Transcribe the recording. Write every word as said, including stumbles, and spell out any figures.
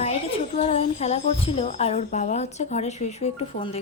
বাইরে ছোটু আর অয়ন খেলা করছিল, আর ওর বাবা হচ্ছে ঘরে শুয়ে শুয়ে একটু ফোন।